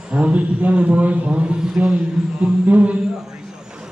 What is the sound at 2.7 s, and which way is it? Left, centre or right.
Speech, right.